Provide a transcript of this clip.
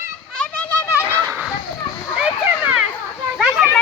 Ebele. Üçümüz. Zaten.